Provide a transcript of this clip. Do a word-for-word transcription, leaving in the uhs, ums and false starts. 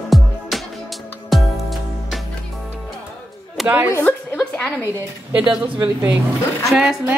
Guys, oh, wait, it looks it looks animated. It does look really fake. Translate.